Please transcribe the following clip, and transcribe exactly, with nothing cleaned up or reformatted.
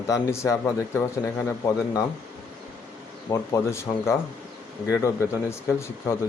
তার নিচে আপনারা দেখতে পাচ্ছেন এখানে পদের নাম, মোট পদের সংখ্যা, গ্রেড ও বেতন স্কেল, শিক্ষাগত।